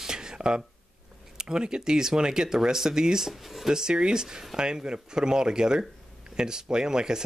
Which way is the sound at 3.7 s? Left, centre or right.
Centre.